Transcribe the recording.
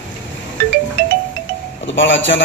ಅದು ಭಾಳ ಚೆನ್ನಾಗಿ.